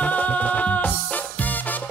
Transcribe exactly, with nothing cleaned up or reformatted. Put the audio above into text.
(no speech)